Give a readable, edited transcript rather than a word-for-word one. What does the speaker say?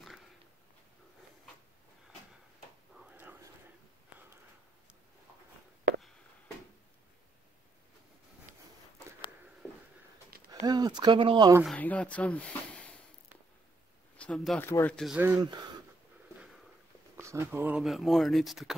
Well, it's coming along. You got some ductwork is in. Looks like a little bit more needs to come.